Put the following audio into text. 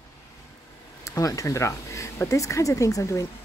I went and turned it off. But these kinds of things I'm doing.